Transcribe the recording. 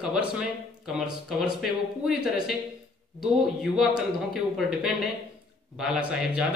Covers पे वो पूरी तरह से दो युवा कंधों के ऊपर डिपेंड है, बाला साहेब।